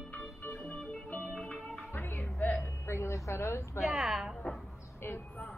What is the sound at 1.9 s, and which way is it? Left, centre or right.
Music, left.